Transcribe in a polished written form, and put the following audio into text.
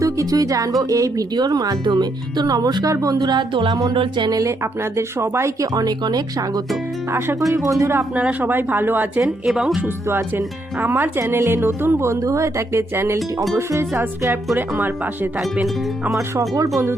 কিছুই জানবো এই ভিডিওর মাধ্যমে। তো নমস্কার বন্ধুরা, দোলা মণ্ডল চ্যানেলে আপনাদের সবাইকে অনেক অনেক স্বাগত। আশা করি বন্ধুরা আপনারা সবাই ভালো আছেন এবং সুস্থ আছেন। আমার চ্যানেলে নতুন বন্ধু হয়ে থাকলে চ্যানেলটি অবশ্যই সাবস্ক্রাইব করে আমার পাশে থাকবেন। আমার সকল বন্ধু।